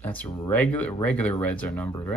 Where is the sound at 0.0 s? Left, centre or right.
Centre.